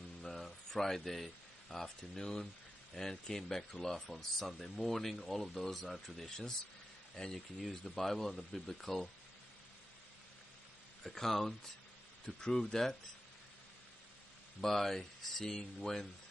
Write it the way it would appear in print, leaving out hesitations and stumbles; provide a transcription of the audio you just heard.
Friday afternoon and came back to life on Sunday morning. All of those are traditions, and you can use the Bible and the biblical account to prove that by seeing when